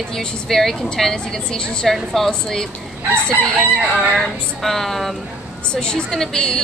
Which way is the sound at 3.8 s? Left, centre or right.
Centre.